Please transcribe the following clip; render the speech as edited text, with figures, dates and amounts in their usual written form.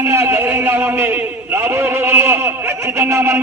ధైర్యంగా ఉండి రాబోయే రోజుల్లో ఖచ్చితంగా మనం.